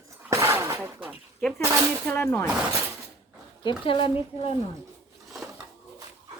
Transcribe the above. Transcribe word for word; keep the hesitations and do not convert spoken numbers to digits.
ไปก่อนไปก่อน เก็บเทละนิดเทละหน่อย เก็บเทละนิดเทละหน่อย